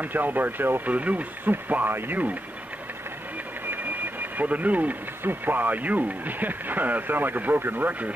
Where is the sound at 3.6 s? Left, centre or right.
Right.